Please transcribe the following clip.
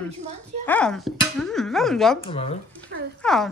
2 months, yeah. Oh, that was good. Oh.